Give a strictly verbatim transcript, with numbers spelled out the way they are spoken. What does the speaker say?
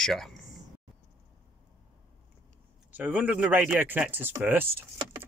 So we've undone the radio connectors first.